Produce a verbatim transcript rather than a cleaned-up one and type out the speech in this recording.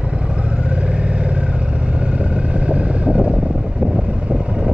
(no speech)